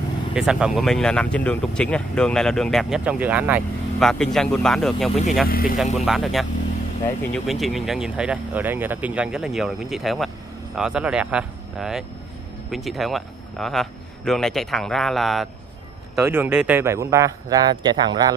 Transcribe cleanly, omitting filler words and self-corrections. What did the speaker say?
Thì sản phẩm của mình là nằm trên đường trục chính này, đường này là đường đẹp nhất trong dự án này và kinh doanh buôn bán được nha quý anh chị nhá, kinh doanh buôn bán được nha. Đấy thì như quý anh chị mình đang nhìn thấy đây, ở đây người ta kinh doanh rất là nhiều này, quý anh chị thấy không ạ? Đó, rất là đẹp ha. Đấy, quý anh chị thấy không ạ? Đó ha. Đường này chạy thẳng ra là tới đường DT743, ra chạy thẳng ra.